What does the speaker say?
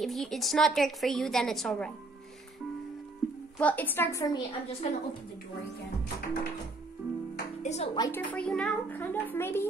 If it's not dark for you, then it's alright. Well, it's dark for me. I'm just gonna open the door again. Is it lighter for you now? Kind of, maybe?